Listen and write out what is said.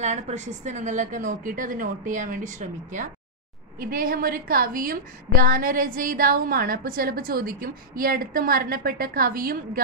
പ്രശസ്തൻ എന്നുള്ളതൊക്കെ നോക്കിയിട്ട് അത് നോട്ട് ചെയ്യാൻ വേണ്ടി ശ്രമിക്കുക. ഇദ്ദേഹം ഒരു കവിയും ഗാനരചയിതാവുമാണ്. അപ്പോൾ ചിലപ്പോൾ ചോദിക്കും, ഈ അടുത്ത് മരണപ്പെട്ട കവിയും